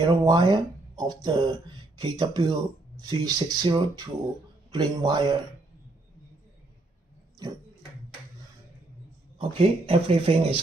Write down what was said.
Yellow wire of the KW360 to green wire. Okay, everything is